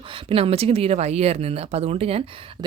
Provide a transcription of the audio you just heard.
പിന്നെ അമ്മച്ചിക്കും തീരെ വയ്യായിരുന്നു ഇന്ന്. അപ്പോൾ അതുകൊണ്ട് ഞാൻ